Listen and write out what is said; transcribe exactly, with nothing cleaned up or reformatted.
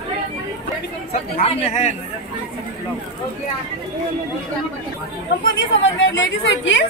सब ध्यान में है, नजर में सब। हमको नहीं समझ में, लेडीज है ये।